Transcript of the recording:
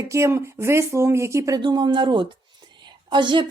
Таким висловом, який придумав народ. Адже